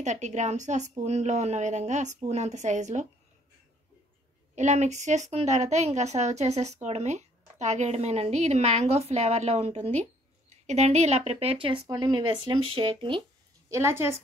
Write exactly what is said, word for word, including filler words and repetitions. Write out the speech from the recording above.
Thirty grams ఆ స్పూన్లో ఉన్న విధంగా, ఆ స్పూన్ అంత సైజులో ఇలా మిక్స్ చేసుకున్న తర్వాత ఇంకా సర్వ్ చేసేసుకోవడమే, తాగేయడమేనండి. ఇది మ్యాంగో ఫ్లేవర్లో ఉంటుంది. ఇదండి, ఇలా ప్రిపేర్ చేసుకోండి మీ వెస్లిమ్ షేక్ని. ఇలా చేసుకు.